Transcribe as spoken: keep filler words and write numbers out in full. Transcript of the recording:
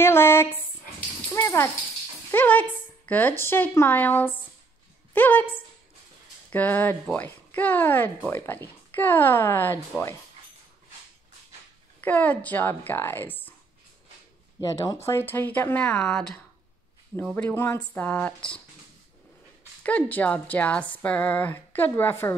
Felix. Come here, bud. Felix. Good shake, Miles. Felix. Good boy. Good boy, buddy. Good boy. Good job, guys. Yeah, don't play till you get mad. Nobody wants that. Good job, Jasper. Good referee.